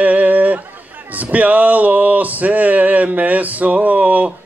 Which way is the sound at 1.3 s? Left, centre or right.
Right.